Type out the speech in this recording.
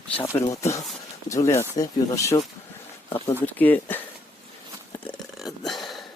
সাপের মতো ঝুলে আছে। প্রিয় দর্শক, আপনাদেরকে।